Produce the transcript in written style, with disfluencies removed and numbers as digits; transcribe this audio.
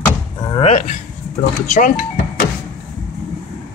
All right, open up the trunk.